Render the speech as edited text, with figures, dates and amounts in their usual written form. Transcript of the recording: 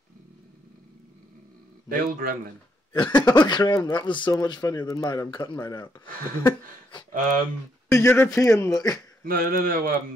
Ill Gremlin. Ill Gremlin, that was so much funnier than mine. I'm cutting mine out. The European look. No.